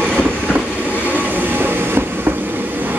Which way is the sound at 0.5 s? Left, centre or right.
Right.